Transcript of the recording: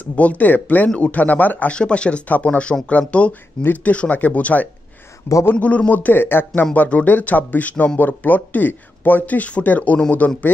বলতে প্লেন উঠানামার আশেপাশের স্থাপনা সংক্রান্ত নির্দেশনাকে বোঝায়। ভবনগুলোর মধ্যে ১ নম্বর রোডের ২৬ নম্বর প্লটটি ৩৫ ফুটের অনুমোদন পেয়ে।